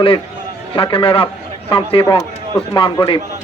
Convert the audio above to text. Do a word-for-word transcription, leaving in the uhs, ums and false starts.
শাকিম মেহরাব, শামসি এবং উসমান গনি।